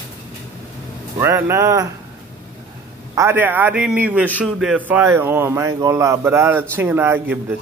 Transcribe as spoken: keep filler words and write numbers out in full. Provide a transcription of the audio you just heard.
Right now, I, did, I didn't even shoot that firearm, I ain't gonna lie, but out of ten, I give it a